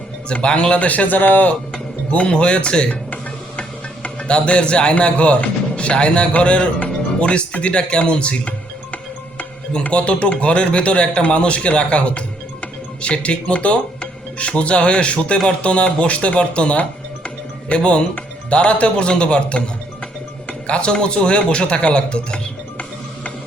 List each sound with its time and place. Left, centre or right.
0.3 s speech: left
2.0 s speech: left